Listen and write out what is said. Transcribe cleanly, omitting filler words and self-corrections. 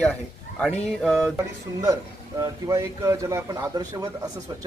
आहे आणि सुंदर किंवा एक ज्याला आपण आदर्शवत असं स्वच्छ.